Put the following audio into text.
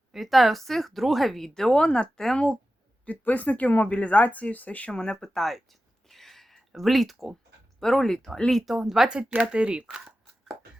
Вітаю всіх! Друге відео на тему підписників мобілізації, все, що мене питають. Влітку. Беру літо. Літо, 25 рік.